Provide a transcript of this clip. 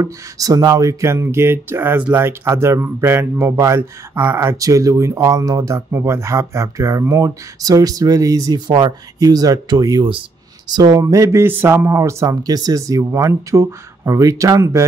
So now you can get as like other brand mobile. Actually we all know that mobile have AppDrawer mode, so it's really easy for user to use. So maybe somehow some cases you want to return back.